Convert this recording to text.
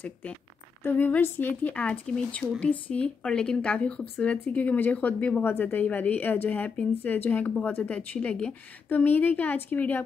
सकते हैं। तो व्यूवर्स, ये थी आज की मेरी छोटी सी और लेकिन काफ़ी खूबसूरत सी, क्योंकि मुझे ख़ुद भी बहुत ज़्यादा ये वाली जो है पिंस जो है बहुत ज़्यादा अच्छी लगी है। तो उम्मीद है कि आज की वीडियो।